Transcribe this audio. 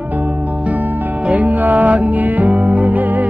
Enga nge.